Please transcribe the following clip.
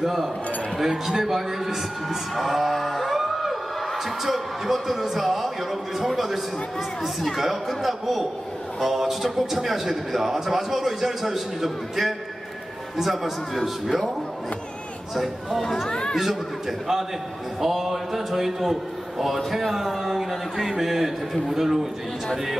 네, 기대 많이 해주셨으면 좋겠습니다. 아, 직접 입었던 의상 여러분들이 선물 받을 수 있으니까요. 끝나고 추첨 꼭 참여하셔야 됩니다. 자, 마지막으로 이 자리를 찾아주신 유저분들께 인사 한 말씀 드려주시고요. 네. 자, 유저분들께. 아, 네. 일단 저희 또 태양이라는 게임의 대표 모델로 이제 이 자리에.